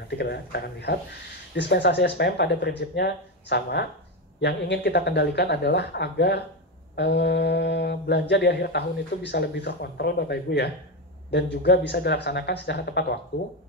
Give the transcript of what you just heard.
Nanti kita akan lihat. Dispensasi SPM pada prinsipnya sama. Yang ingin kita kendalikan adalah agar belanja di akhir tahun itu bisa lebih terkontrol Bapak Ibu ya, dan juga bisa dilaksanakan secara tepat waktu.